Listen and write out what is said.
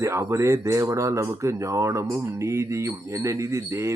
அவரே தேவனால் நமக்கு ஞானமும் நீதியும். என்ன நீதி?